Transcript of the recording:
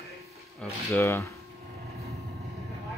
of the